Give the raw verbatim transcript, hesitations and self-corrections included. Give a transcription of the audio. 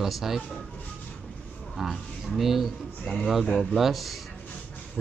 Selesai. Nah, ini tanggal dua belas.